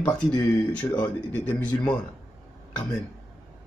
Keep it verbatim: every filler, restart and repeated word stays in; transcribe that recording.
Partie de, euh, des, des musulmans, là, quand même.